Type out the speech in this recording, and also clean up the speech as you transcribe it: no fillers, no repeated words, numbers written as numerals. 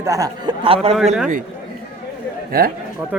দাঁড়া, তারপরে বলবি। হ্যাঁ। কত?